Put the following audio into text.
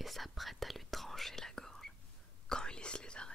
Et s'apprête à lui trancher la gorge quand Ulysse les arrête.